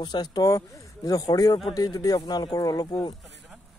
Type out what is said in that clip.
স্বাস্থ্য, নিজৰ শৰীৰৰ প্ৰতি যদি আপোনালোকৰ অলপো।